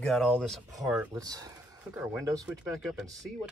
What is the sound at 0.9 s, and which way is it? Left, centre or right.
Speech, centre.